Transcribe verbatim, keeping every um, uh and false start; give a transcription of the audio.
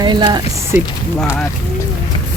ละสิบบาท